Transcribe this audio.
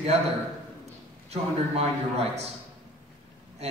Together to undermine your rights.